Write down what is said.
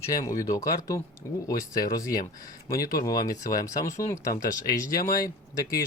Включаємо у відеокарту у ось цей роз'єм. Монітор ми вам відсилаємо Samsung, там теж HDMI, такий.